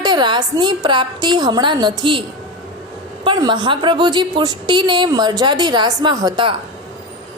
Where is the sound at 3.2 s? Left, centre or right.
Centre.